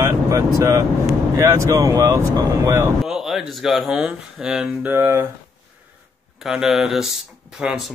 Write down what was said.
But yeah, it's going well. It's going well. Well, I just got home and kind of just put on some